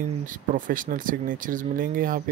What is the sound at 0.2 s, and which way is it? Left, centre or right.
Speech, right.